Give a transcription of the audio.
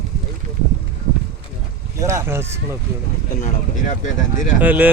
రాస్తున్నా పిల్లడు. లేదు.